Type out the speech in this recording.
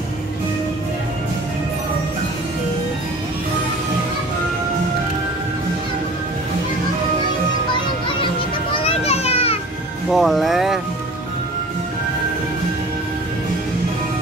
Goyang-goyang itu boleh gak ya? Boleh.